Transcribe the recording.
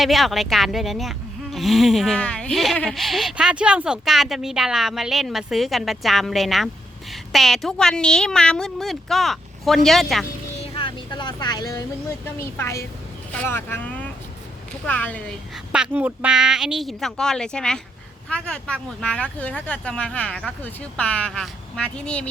ไปออกรายการด้วยนะเนี่ย ใช่ ถ้าช่วงสงกรานต์จะมีดารามาเล่นมาซื้อกันประจำเลยนะ แต่ทุกวันนี้มามืดๆก็คนเยอะจ้ะ มีค่ะ มีตลอดสายเลย มืดๆก็มีไฟตลอดทั้งทุกลานเลย ปักหมุดมาไอ้นี่หินสองก้อนเลยใช่ไหม ถ้าเกิดปักหมุดมาก็คือ ถ้าเกิดจะมาหาก็คือชื่อปลาค่ะ มาที่นี่มี